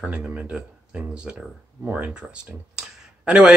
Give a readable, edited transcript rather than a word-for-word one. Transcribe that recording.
Turning them into things that are more interesting. Anyway,